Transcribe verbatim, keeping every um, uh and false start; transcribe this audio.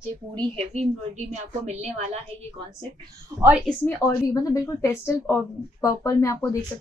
पूरी heavy embroidery में आपको मिलने वाला है ये कॉन्सेप्ट। और इसमें और भी मतलब बिल्कुल पेस्टल और पर्पल में आपको देख सकते।